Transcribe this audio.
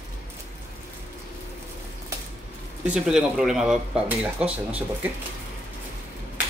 Yo siempre tengo problemas para abrir las cosas, no sé por qué.